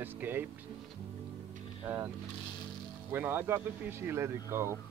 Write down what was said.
Escaped, and when I got the fish, he let it go.